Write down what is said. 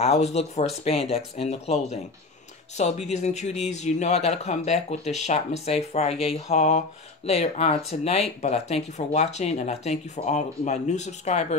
I always look for spandex in the clothing. So, beauties and cuties, you know I got to come back with the Shop Miss A Friday haul later on tonight. But I thank you for watching, and I thank you for all my new subscribers.